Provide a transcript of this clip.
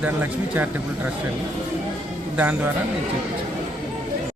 Dhanalakshmi charitable trust అండి. దాని ద్వారా నేను చేయించాను.